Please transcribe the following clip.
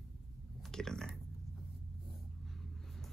Get in there.